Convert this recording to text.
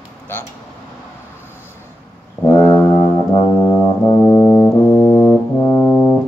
Tá?